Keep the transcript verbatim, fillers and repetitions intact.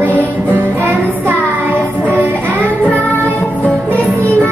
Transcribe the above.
And the sky is clear and bright. Misty.